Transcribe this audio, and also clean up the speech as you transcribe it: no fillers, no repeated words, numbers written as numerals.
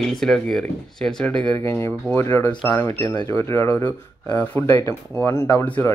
സെയിൽസിലേക്ക് കയറി കഴിഞ്ഞപ്പോൾ 1 രൂപയുടെ ഒരു സാധനം കിട്ടിയെന്ന് വെച്ചു. 1 രൂപയുടെ ഒരു ഫുഡ് ഐറ്റം 100.